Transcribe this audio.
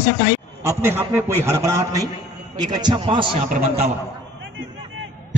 Time अपने हाथ में, कोई हड़बड़ाहट नहीं। एक अच्छा पास यहां पर बनता हुआ।